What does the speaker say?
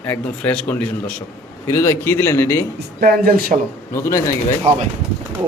একদম fresh condition দর্শক। ফিরোজ ভাই, কি দিলেন এটি? Spangle shallow. নতুন আছে নাকি ভাই? হ্যাঁ ভাই। ও।